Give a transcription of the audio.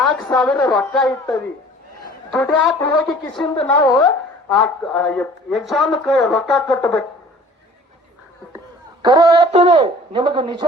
4,000 ರೊಕ್ಕ ಇಟ್ಟವಿ. ದುಡ್ಯಾಕ ಹೋಗಿ ಕಿಸಿಂದ ನಾವು ಆ ಎಕ್ಸಾಮ್ ರೊಕ್ಕ ಕಟ್ಟಬೇಕು. ಕರೆ ಹೇಳ್ತೀನಿ ನಿಮಗೆ ನಿಜ.